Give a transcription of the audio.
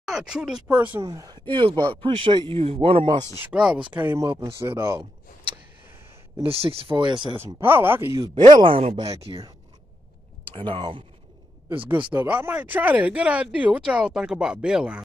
How true this person is, but I appreciate you. One of my subscribers came up and said, in the 64 SS Impala, I could use bedliner back here. And it's good stuff. I might try that. Good idea. What y'all think about bedliner?